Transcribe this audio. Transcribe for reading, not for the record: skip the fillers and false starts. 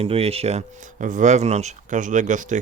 Znajduje się wewnątrz każdego z tych.